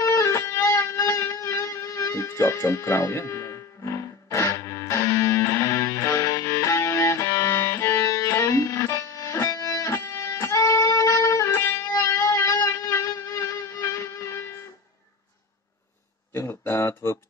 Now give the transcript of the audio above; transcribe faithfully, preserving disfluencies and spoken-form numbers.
ភ្ជាប់ចុងក្រោយណា។ ចឹងលោកតាធ្វើ។